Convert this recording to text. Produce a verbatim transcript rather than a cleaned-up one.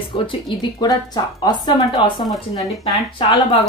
వేసుకోవచ్చు. ఇది కూడా ఆసమ్ అంటే ఆసమ్ వచ్చిందండి. ప్యాంట్ చాలా బాగా.